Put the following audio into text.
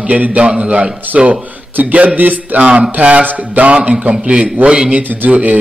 Get it done right. So to get this task done and complete, what you need to do